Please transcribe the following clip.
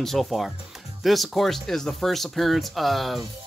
So far. This, of course, is the first appearance of